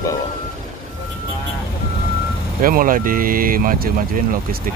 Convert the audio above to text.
Bawah. Ya mulai dimaju-majuin logistik.